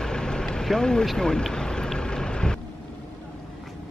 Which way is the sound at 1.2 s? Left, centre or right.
Centre.